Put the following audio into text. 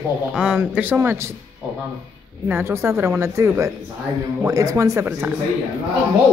There's so much natural stuff that I want to do, but it's one step at a time.